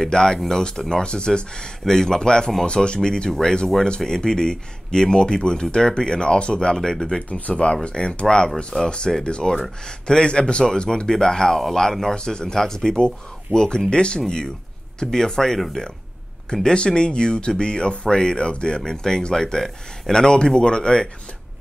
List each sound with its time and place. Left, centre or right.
0.1 s speech: centre
7.2 s speech: left
7.5 s speech: left
16.6 s speech: left